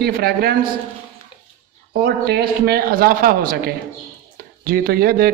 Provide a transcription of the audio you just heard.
Fragrance और test में इजाफ़ा हो सके। जी तो ये देख।